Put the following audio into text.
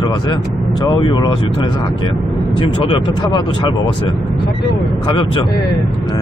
들어가서요. 저 위에 올라가서 유턴해서 갈게요. 지금 저도 옆에 타봐도 잘 먹었어요. 가벼워요. 가볍죠? 네.